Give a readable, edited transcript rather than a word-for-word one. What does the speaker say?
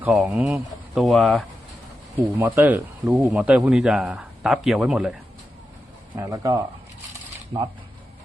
ของตัว หูมอเตอร์รูหูมอเตอร์พวกนี้จะตาบเกลียวไว้หมดเลย แล้วก็ น็อต